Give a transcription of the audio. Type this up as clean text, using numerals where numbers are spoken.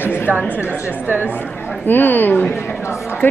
She's done to the sisters. Good.